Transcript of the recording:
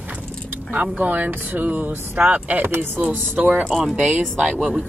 I'm going to stop at this little store on base, like what we